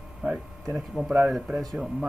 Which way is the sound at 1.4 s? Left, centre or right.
Centre.